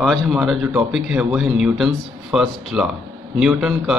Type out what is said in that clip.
आज हमारा जो टॉपिक है वो है Newton's first law, Newton का।